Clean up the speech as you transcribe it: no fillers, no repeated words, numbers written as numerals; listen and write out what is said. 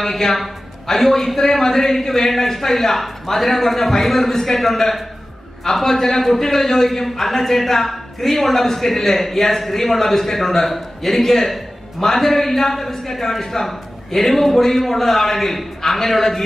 വാങ്ങിക്കാം. അയ്യോ, ഇത്രയും മധുരം എനിക്ക് വേണ്ട, ഇഷ്ടമില്ല, മധുരം കുറഞ്ഞ ഫൈബർ ബിസ്ക്കറ്റ് ഉണ്ട്. അപ്പോ ചില കുട്ടികൾ ചോദിക്കും, അല്ല ചേട്ടാ ക്രീമുള്ള ബിസ്ക്കറ്റില്ലേ? യെസ്, ക്രീമുള്ള ബിസ്ക്കറ്റ് ഉണ്ട്. എനിക്ക് മധുരം ഇല്ലാത്ത ബിസ്ക്കറ്റാണ് ഇഷ്ടം, എരിവും പുളിയും ഉള്ളതാണെങ്കിൽ. അങ്ങനെയുള്ള.